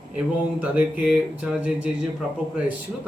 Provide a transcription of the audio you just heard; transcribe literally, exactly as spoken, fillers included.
এবং তাদেরকে যারা যে যে যে প্রাপকরা এসেছিল।